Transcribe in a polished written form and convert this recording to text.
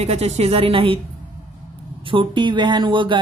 एकमेकाच्या शेजारी नाहीत. छोटी व्हॅन व.